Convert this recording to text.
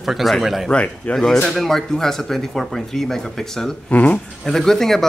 For consumer line. Right. Yeah, go ahead. The A7 Mark II has a 24.3 megapixel. And the good thing about